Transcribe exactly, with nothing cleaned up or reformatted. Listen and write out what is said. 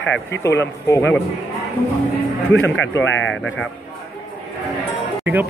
แถบที่ตัวลำโพงครับแบบ เพื่อทำการแปลนะครับ นี่ก็